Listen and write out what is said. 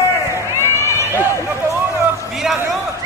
Mira, bro.